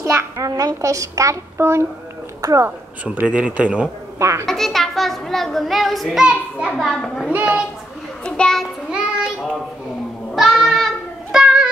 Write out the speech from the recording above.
La amantescar.ro. Sunt prietenii tăi, nu? Da. Atât a fost vlogul meu, sper să vă abonați, să dați un like. Pa, pa!